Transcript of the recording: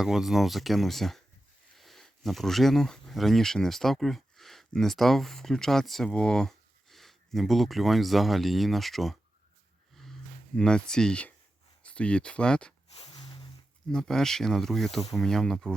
Так от знову закинувся на пружину. Раніше не став включатися, бо не було клювань взагалі ні на що. На цій стоїть флет на першій, а на другій то поміняв на пружину.